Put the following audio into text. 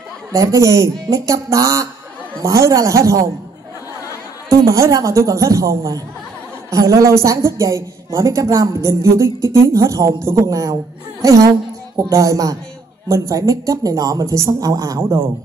Đẹp cái gì? Make up đó, mở ra là hết hồn. Tôi mở ra mà tôi còn hết hồn mà. Lâu lâu sáng thức dậy mở make up ra mình nhìn vô cái kiến hết hồn thử con nào. Thấy không? Cuộc đời mà mình phải make up này nọ, mình phải sống ảo ảo đồ.